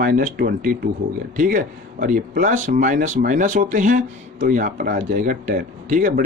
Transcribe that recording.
-22 हो गया, ठीक है। और ये plus minus minus होते हैं तो यहाँ पर आ जाएगा 10, ठीक है।